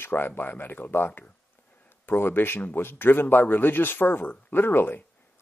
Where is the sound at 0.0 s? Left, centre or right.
Left.